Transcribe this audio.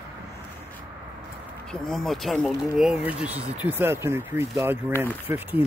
So one more time, we'll go over. This is the 2003 Dodge Ram 15.